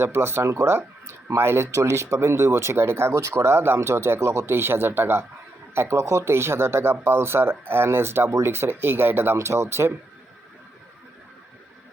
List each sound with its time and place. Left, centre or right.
0.0 s speech: right